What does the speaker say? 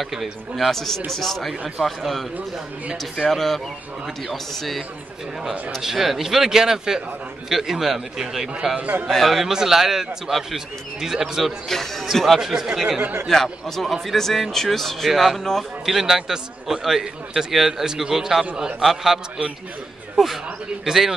Gewesen. Ja, es ist einfach mit der Fähre über die Ostsee. Ja, schön. Ich würde gerne für immer mit dir reden, Karl. Aber wir müssen leider zum Abschluss diese Episode zum Abschluss bringen. Ja, also auf Wiedersehen, tschüss, schönen Abend noch. Vielen Dank, dass ihr es geguckt habt und wir sehen uns.